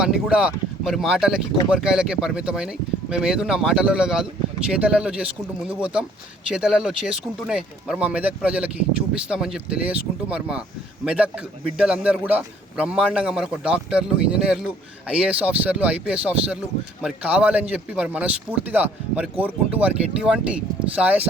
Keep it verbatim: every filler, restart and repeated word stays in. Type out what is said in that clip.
అన్నీ కూడా మరి మాటలకి కొబ్బరికాయలకే పరిమితమైనవి. మేము ఏదున్నా మాటలలో కాదు, చేతలలో చేసుకుంటూ ముందు పోతాం. చేతలలో చేసుకుంటూనే మరి మా మెదక్ ప్రజలకి చూపిస్తామని చెప్పి తెలియజేసుకుంటూ, మరి మా మెదక్ బిడ్డలందరూ కూడా బ్రహ్మాండంగా మరొక డాక్టర్లు, ఇంజనీర్లు, ఐఏఎస్ ఆఫీసర్లు, ఐపీఎస్ ఆఫీసర్లు మరి కావాలని చెప్పి మరి మనస్ఫూర్తిగా మరి కోరుకుంటూ వారికి ఎటువంటి సహాయ.